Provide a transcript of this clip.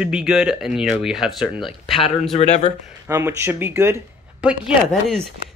Should be good, and you know, we have certain like patterns or whatever, which should be good. But yeah, that is